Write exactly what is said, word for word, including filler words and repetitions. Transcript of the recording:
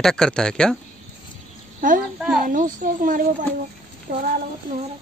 Attack करता है क्या? মানুহক মাৰিব পাৰিব, তৰাৰ লগত নোৱাৰে।